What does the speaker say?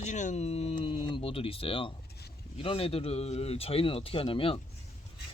지는 모들이 있어요. 이런 애들을 저희는 어떻게 하냐면,